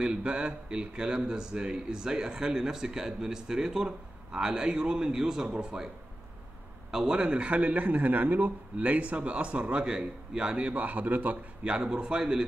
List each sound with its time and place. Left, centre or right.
0.0 s speech: centre
6.9 s a man's voice: centre; by 11.3 s right
11.6 s speech: centre